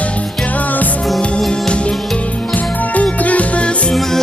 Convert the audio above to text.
W piasku ukryte sny.